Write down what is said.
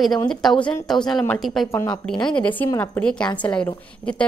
இதை வந்து 1000 1000 மல்டிப்ளை பண்ணோம் அப்படின்னா இந்த டெசிமல் அப்படியே கேன்சல் ஆகிடும். இது.